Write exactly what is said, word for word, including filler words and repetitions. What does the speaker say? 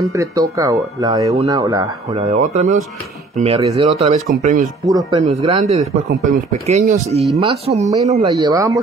Toca la de una o la, o la de otra, amigos. Me arriesgué otra vez con premios, puros premios grandes, después con premios pequeños, y más o menos la llevamos.